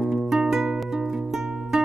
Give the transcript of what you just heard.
(no speech)